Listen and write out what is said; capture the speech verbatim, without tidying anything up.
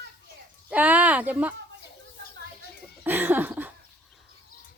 จ้าจะมา